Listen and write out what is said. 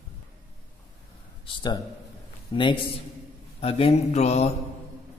Start. Next, again draw.